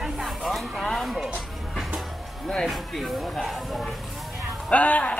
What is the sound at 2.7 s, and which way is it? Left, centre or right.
Speech, centre.